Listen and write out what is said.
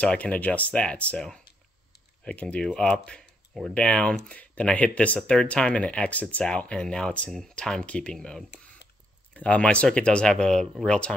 So I can adjust that. So I can do up or down. Then I hit this a third time and it exits out, and now it's in timekeeping mode. My circuit does have a real-time